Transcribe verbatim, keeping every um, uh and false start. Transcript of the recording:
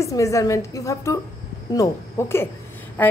Measurement you have to know, okay?